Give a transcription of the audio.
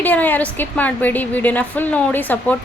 ವಿಡಿಯೋನ ಯಾರು ಸ್ಕಿಪ್ ಮಾಡಬೇಡಿ, ವಿಡಿಯೋನ ಫುಲ್ ನೋಡಿ ಸಪೋರ್ಟ್.